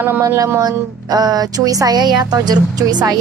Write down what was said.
Tanaman lemon cuy saya ya, atau jeruk cuy saya.